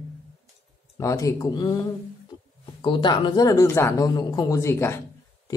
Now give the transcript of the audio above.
Đó thì cũng cấu tạo nó rất là đơn giản thôi, nó cũng không có gì cả. Thì